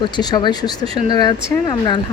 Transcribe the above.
করছি সবাই সুস্থ সুন্দর আছেন। আমরা।